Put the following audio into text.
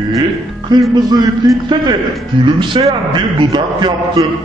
Kırmızı iplikle de gülümseyen bir dudak yaptı.